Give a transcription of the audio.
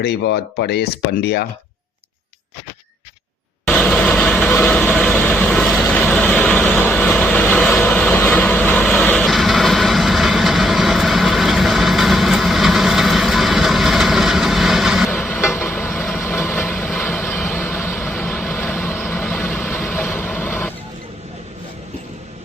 Report Paresh Pandya.